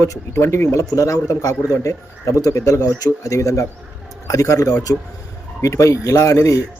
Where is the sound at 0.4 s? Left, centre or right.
Left.